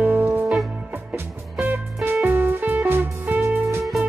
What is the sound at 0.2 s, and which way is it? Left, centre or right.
Music, right.